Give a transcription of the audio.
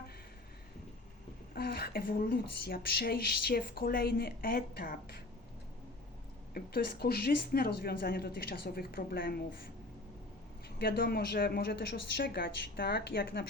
Ach, ewolucja, przejście w kolejny etap. To jest korzystne rozwiązanie dotychczasowych problemów. Wiadomo, że może też ostrzegać, tak? Jak na